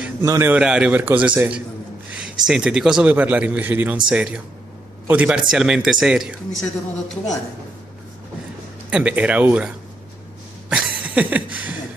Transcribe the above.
Non è orario per cose serie. Senti, di cosa vuoi parlare invece di non serio? O di parzialmente serio? Che mi sei tornato a trovare? Eh beh, era ora.